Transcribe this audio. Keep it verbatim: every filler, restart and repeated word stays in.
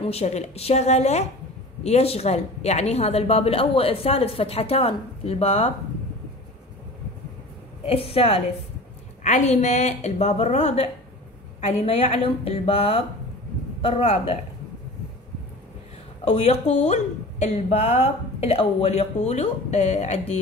مو شغل، شغل يشغل، يعني هذا الباب الأول الثالث فتحتان، الباب الثالث. علم الباب الرابع، علم يعلم الباب الرابع. أو يقول الباب الأول، يقول آه عندي.